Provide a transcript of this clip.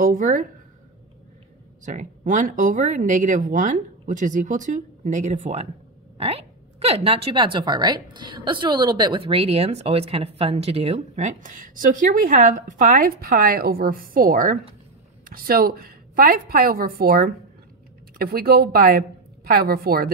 1 over negative 1, which is equal to negative 1. All right, good. Not too bad so far, right? Let's do a little bit with radians. Always kind of fun to do, right? So here we have 5 pi over 4. So 5 pi over 4, if we go by pi over 4,